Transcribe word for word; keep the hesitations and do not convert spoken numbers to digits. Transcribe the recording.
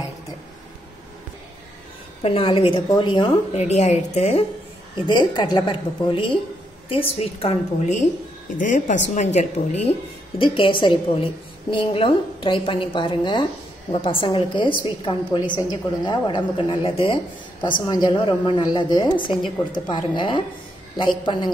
ஆயிடுது. இப்போ நாலு வித போலியும் ரெடி ஆகிடுது. இது கடலைப்பருப்பு போலி, இது ஸ்வீட் கார்ன் போலி, இது பசுமஞ்சள் போலி, இது கேசரி போலி. நீங்களும் ட்ரை பண்ணி பாருங்கள். உங்கள் பசங்களுக்கு ஸ்வீட் கார்ன் போலி செஞ்சு கொடுங்க, உடம்புக்கு நல்லது. பசுமஞ்சளும் ரொம்ப நல்லது. செஞ்சு கொடுத்து பாருங்கள். லைக் பண்ணுங்கள்.